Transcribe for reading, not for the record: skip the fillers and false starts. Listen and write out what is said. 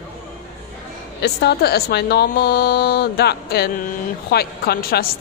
It started as my normal dark and white contrast.